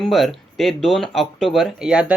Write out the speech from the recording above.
ते 2 ऑक्टोबर या.